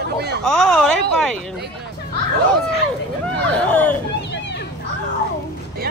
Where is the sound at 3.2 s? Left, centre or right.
Centre.